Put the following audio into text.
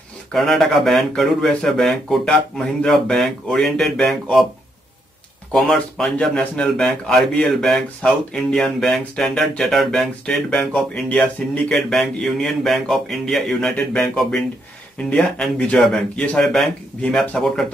Karnataka Bank, Karur Vysya Bank, Kotak Mahindra Bank, Oriental Bank of Commerce, Punjab National Bank, RBL Bank, South Indian Bank, Standard Chartered Bank, State Bank of India, Syndicate Bank, Union Bank of India, United Bank of India and Vijaya Bank. ये सारे bank Bhim app support करता।